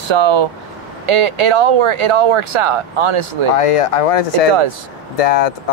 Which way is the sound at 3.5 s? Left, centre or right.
Left.